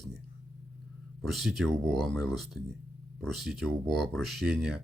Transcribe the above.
Просите у Бога милостыни, просите у Бога прощения.